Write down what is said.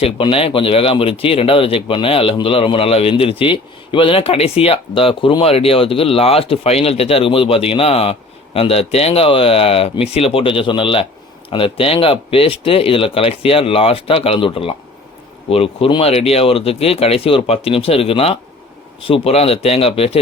Check பண்ணேன், கொஞ்சம் வேகாமல் இருந்துச்சு. ரெண்டாவது செக் பண்ணேன், அல்ஹம்துலில்லாஹ் ரொம்ப நல்லா வெந்துருச்சு. இப்போ பார்த்தீங்கன்னா கடைசியாக இந்த குருமா ரெடி ஆகிறதுக்கு லாஸ்ட் ஃபைனல் டச்சாக இருக்கும்போது பார்த்தீங்கன்னா அந்த தேங்காவை மிக்சியில் போட்டு வச்ச சொன்னேன்ல, அந்த தேங்காய் பேஸ்ட்டு இதில் கடைசியாக லாஸ்ட்டாக கலந்து விட்டுறலாம். ஒரு குருமா ரெடி ஆகிறதுக்கு கடைசி ஒரு 10 நிமிஷம் இருக்குன்னா சூப்பராக அந்த தேங்காய் பேஸ்ட்டு.